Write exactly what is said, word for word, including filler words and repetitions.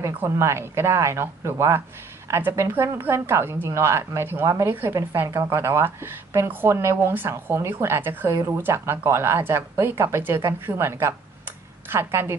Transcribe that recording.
เป็นคนใหม่ก็ได้เนาะหรือว่าอาจจะเป็นเพื่อนเพื่อนเก่าจริงๆเนาะหมายถึงว่าไม่ได้เคยเป็นแฟนกันมาก่อนแต่ว่า เป็นคนในวงสังคมที่คุณอาจจะเคยรู้จักมาก่อนแล้วอาจจะเอ้ยกลับไปเจอกันคือเหมือนกับ ขาดการติด